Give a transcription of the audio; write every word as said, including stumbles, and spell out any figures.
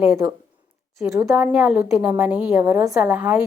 లేదు. చిరుధాన్యాలు తినమని ఎవరో సలహా.